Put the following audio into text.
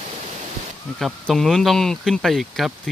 นะครับตรงนู้นต้องขึ้นไปอีกครับ